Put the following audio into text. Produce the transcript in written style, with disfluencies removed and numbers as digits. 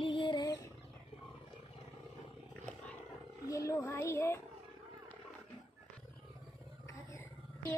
ये है, ये लोहाई है। ये।